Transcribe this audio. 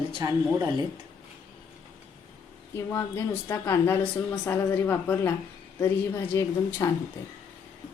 छान मोड आलेत. किंवा अगदी नुसता कांदा लसूण मसाला जरी वापरला तरी ही भाजी एकदम छान होते.